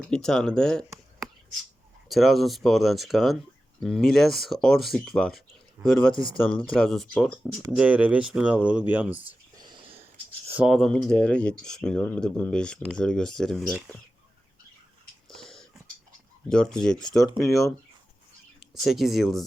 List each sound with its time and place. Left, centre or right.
0.1 s speech: centre
2.0 s speech: centre
9.6 s whispering: centre
10.5 s speech: centre
15.3 s a sound: centre
16.5 s speech: centre